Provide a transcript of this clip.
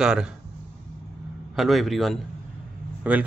Hello everyone, welcome.